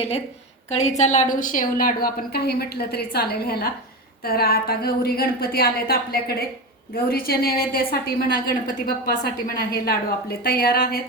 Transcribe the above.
केलेत. कळीचा लाडू, शेव लाडू आपण काही म्हटलं तरी चालेल ह्याला. तर आता गौरी गणपती आलेत आपल्याकडे. गौरीच्या नैवेद्यासाठी म्हणा, गणपती बाप्पासाठी म्हणा, हे लाडू आपले तयार आहेत.